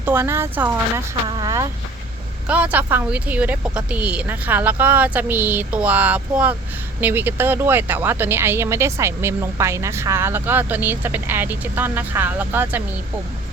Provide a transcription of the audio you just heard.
ตัวหน้าจอนะคะ ก็จะฟังวิทยุได้ปกตินะคะ แล้วก็จะมีตัวพวก Navigator ด้วย แต่ว่าตัวนี้ไอยังไม่ได้ใส่เมมลงไปนะคะ แล้วก็ตัวนี้จะเป็น Air Digital นะคะ แล้วก็จะมีปุ่ม